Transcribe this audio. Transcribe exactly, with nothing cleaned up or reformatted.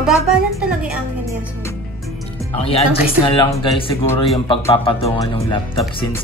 Mababa lang talaga yung angle niya. So, Ang i-adjust na lang guys siguro yung pagpapatungan ng laptop since